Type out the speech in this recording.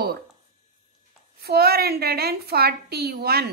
441.